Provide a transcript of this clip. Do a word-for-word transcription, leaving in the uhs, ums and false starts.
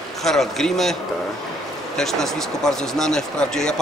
Harald Grimme, Tak. też nazwisko bardzo znane, wprawdzie ja